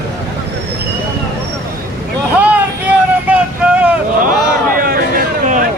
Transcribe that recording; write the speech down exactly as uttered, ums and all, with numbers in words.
Johar BR Ambedkar.